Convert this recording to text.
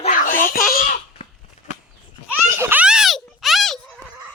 দেখেন। এই এই।